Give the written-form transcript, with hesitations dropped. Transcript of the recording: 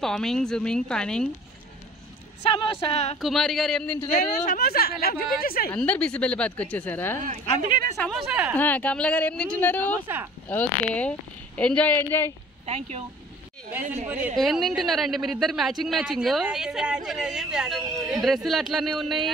Farming, zooming, panning. Samosa. కుమారి గారు ఏం తింటున్నారు? సమోసా. అందరు బిసిబెల్లిబాత్కి వచ్చేసారా? అందుకనే సమోసా. కమల గారు ఏం తింటున్నారు? Okay, enjoy enjoy. Thank you. ఏం తింటున్నారండి మీరు ఇద్దరు? మ్యాచింగ్ మ్యాచింగ్ డ్రెస్సులు అట్లానే ఉన్నాయి.